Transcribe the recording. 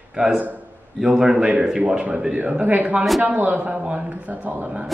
Guys, you'll learn later if you watch my video. Okay, comment down below if I won, because that's all that matters.